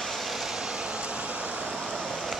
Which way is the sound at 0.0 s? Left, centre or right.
Centre.